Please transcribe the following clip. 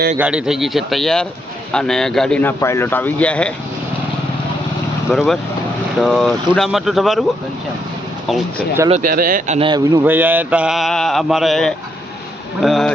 ગાડી થઈ ગઈ છે તૈયાર અને ગાડીના પાયલોટ આવી ગયા છે, બરોબર. તો શું નામ હતું તમારું? ઓકે, ચલો ત્યારે. અને વિનુભાઈ આવ્યા હતા અમારે.